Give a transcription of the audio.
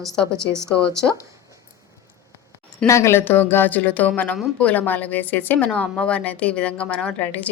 ముస్తాబు చేసుకోవచ్చు. నగలతో గాజులతో మనము పూలమాల వేసేసి మనం అమ్మవారిని అయితే ఈ విధంగా మనం రెడీ.